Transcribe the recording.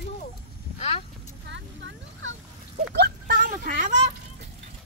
À? Tao mà thả á.